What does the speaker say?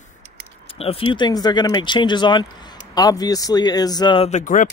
A few things they're going to make changes on, obviously, is the grip.